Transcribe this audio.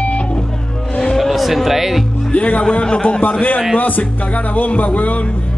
Los Centra Eddie. Llega, weón, nos bombardean, nos hacen cagar a bomba, weón.